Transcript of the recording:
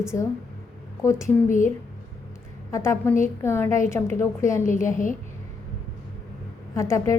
कोथिंबीर. आता आपण एक डाळीच्या आमटीला उकळी आणलेली आहे. आता आपल्या.